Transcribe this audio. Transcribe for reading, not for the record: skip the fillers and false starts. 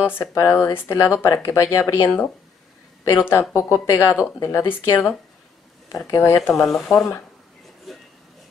Separado de este lado para que vaya abriendo, pero tampoco pegado del lado izquierdo para que vaya tomando forma.